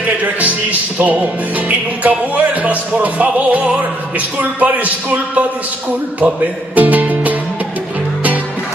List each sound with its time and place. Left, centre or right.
0.0 s music: right
6.2 s speech: right